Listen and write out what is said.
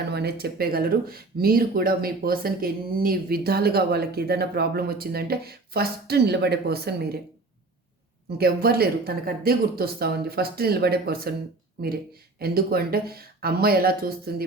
అనేది చెప్పగలరు. మీరు కూడా మీ పర్సన్కి ఎన్ని విధాలుగా వాళ్ళకి ఏదైనా ప్రాబ్లం వచ్చిందంటే ఫస్ట్ నిలబడే పర్సన్ మీరే, ఇంకెవ్వరు లేరు. తనకు అదే గుర్తొస్తూ ఉంది, ఫస్ట్ నిలబడే పర్సన్ మీరే. ఎందుకు అంటే అమ్మ ఎలా చూస్తుంది.